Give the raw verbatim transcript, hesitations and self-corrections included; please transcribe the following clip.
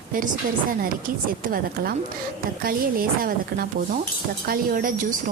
பெருசு பெருசாக நறுக்கி சேர்த்து வதக்கலாம். தக்காளியை லேசாக வதக்கினா போதும். தக்காளியோட ஜூஸ்.